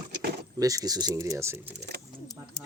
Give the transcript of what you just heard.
বেশ কিছু চিংড়ি আছে এই জায়গায়।